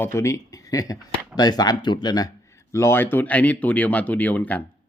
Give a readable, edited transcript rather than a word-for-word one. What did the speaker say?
ตัวนี้ ได้3จุดแล้วนะลอยตัวไอ้นี่ตัวเดียวมาตัวเดียวเหมือนกัน